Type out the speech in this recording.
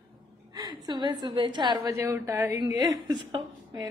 सुबह सुबह 4 बजे उठाएंगे सब।